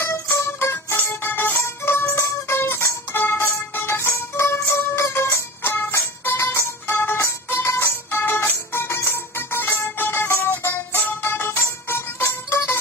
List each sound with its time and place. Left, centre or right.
0.0 s music: left